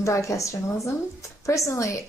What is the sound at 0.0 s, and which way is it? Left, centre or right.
A woman's voice, left.